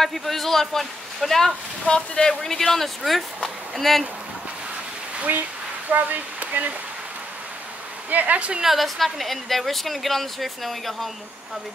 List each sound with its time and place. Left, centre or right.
0.0 s speech: centre
1.9 s speech: left
2.4 s speech: centre
5.3 s speech: right
8.1 s speech: right
8.5 s speech: centre